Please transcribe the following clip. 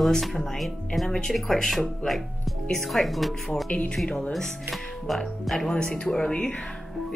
Per night, and I'm actually quite shocked. Like, it's quite good for $83, but I don't want to say too early.